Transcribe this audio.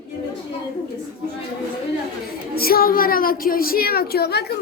Şalvara bakıyor, şeye bakıyor. Bakın.